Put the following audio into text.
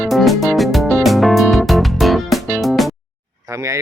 ทำไง